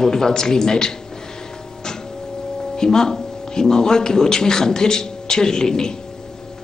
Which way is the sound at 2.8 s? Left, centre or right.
Centre.